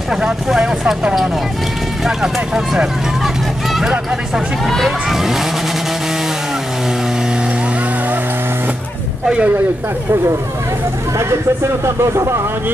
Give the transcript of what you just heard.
V pořádku a je asfaltováno. Tak a to je koncept. Ze základny jsou všichni pryč. Oj, oj, oj, tak pozor. Takže přece jenom tam bylo zaváhání.